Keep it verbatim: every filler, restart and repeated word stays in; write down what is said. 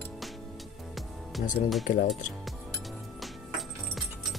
Más grande que la otra.